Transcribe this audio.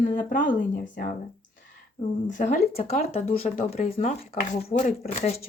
Направлення взяли. Взагалі ця карта дуже добрий знак, яка говорить про те, що